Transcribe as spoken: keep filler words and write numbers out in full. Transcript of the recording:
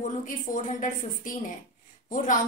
बोलूँ कि four hundred fifteen है, वो राउंड।